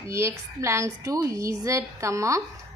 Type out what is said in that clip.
X belongs to Z comma.